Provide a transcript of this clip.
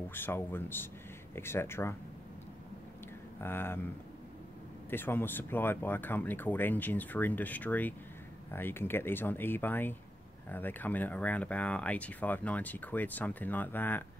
Solvents, etc. This one was supplied by a company called Engines for Industry. You can get these on eBay. They come in at around about 85, 90 quid, something like that.